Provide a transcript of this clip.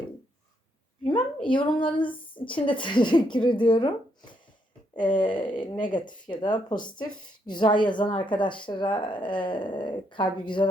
Bilmem, yorumlarınız için de teşekkür ediyorum. Negatif ya da pozitif. Güzel yazan arkadaşlara, kalbi güzel.